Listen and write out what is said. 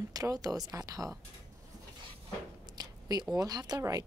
Throw those at her. We all have the right.